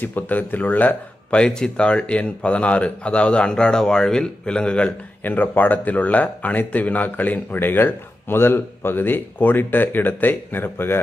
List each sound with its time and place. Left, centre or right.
0.0 s speech: left